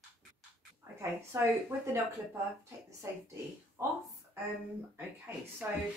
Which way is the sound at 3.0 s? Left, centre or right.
Right.